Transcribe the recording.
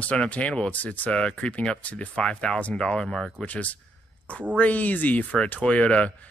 Unobtainable. It's creeping up to the $5,000 mark, which is crazy for a Toyota.